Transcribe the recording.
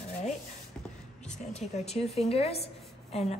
All right, we're just gonna take our two fingers and